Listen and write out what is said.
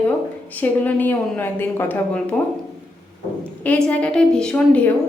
হোক, সেগুলো নিয়ে অন্য একদিন কথা বলবো। এই জায়গাটায় ভীষণ ঢেউ।